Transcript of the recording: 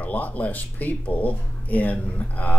A lot less people in